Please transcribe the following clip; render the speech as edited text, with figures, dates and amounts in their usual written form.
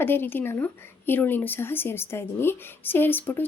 ಅದೇ ರೀತಿ ನಾನು ಈರುಳ್ಳಿನೂ ಸಹ ಸೇರಿಸ್ತಾ ಇದ್ದೀನಿ. ಸೇರಿಸ್ಬಿಟ್ಟು.